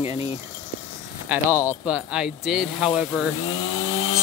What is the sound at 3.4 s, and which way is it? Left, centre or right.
Chainsaw, left.